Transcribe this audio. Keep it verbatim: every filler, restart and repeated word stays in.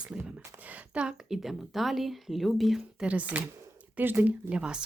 Щасливими. Так, ідемо далі, любі Терези. Тиждень для вас.